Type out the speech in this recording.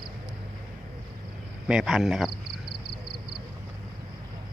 แม่พันธุ์นะครับ